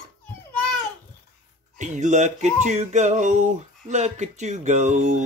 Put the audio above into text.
Look at you go. Look at you go.